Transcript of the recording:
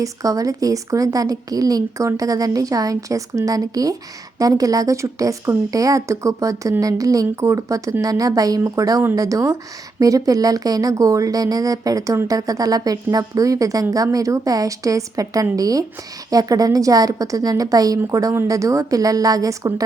తీసుకోవాలి. తీసుకుని దానికి లింక్ ఉంటుంది కదండి జాయింట్ చేసుకున్న దానికి ఇలాగ చుట్టేసుకుంటే అతుక్కుపోతుందండి, లింక్ ఊడిపోతుందన్న భయం కూడా ఉండదు. మీరు పిల్లలకైనా గోల్డ్ అనేది పెడుతుంటారు కదా, అలా పెట్టినప్పుడు ఈ విధంగా మీరు పేస్ట్ చేసి పెట్టండి. ఎక్కడైనా జారిపోతుందని భయం కూడా ఉండదు, పిల్లలు లాగేసుకుంటారు.